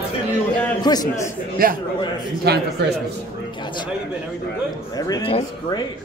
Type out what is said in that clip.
Christmas. Yeah. In time for Christmas. Gotcha. How you been? Everything good? Everything's great.